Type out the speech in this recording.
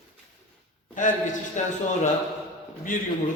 Her geçişten sonra bir yumruk.